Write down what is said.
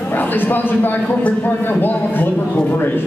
Proudly sponsored by corporate partner Wahl Clipper Corporation.